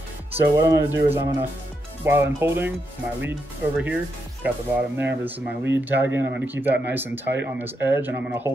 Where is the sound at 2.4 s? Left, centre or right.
Centre.